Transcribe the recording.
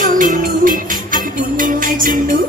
Aku pun mulai jenuh.